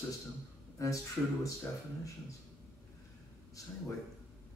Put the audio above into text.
System, and it's true to its definitions. So anyway,